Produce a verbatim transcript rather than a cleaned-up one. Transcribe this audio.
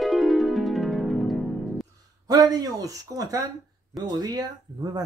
Hola niños, ¿cómo están? Nuevo día, nueva